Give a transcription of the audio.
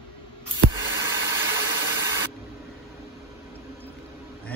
(no speech)